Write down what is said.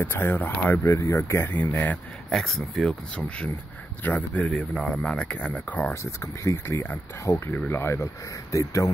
Toyota hybrid, you're getting excellent fuel consumption, the drivability of an automatic, and of course it's completely and totally reliable. They don't